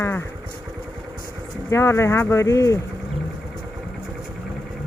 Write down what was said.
สุดยอดเลยฮะเบอร์ดี้